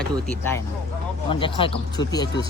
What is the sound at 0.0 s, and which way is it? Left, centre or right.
Speech, centre.